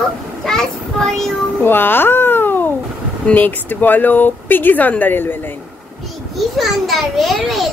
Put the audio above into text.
Just for you. Wow. Next বলো, piggies on the railway line. Piggies on the railway.